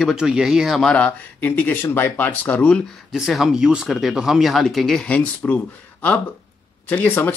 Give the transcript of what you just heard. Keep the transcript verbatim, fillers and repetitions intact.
बच्चों यही है हमारा integration by parts का रूल जिसे हम यूज करते हैं। तो हम यहां लिखेंगे हेंस प्रूव। अब चलिए समझ।